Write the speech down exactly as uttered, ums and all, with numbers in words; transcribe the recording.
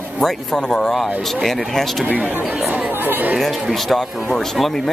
Right in front of our eyes, and it has to be, it has to be stopped or reversed. Let me.